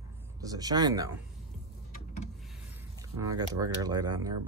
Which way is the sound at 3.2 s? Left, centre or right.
Centre.